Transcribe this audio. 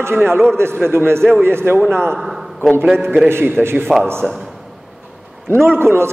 Imaginea lor despre Dumnezeu este una complet greșită și falsă. Nu-L cunosc.